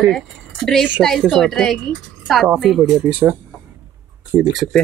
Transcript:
Drape style skirt रहेगी साथ में। काफी बढ़िया पीस है, ये देख सकते हैं।